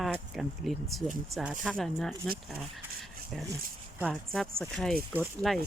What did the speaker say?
กันเล่นสวนสาธารณะนะคะ ก็ฝาก Subscribe กดไลค์